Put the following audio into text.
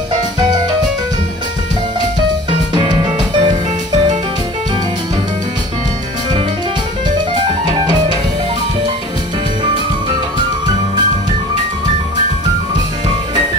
(no speech)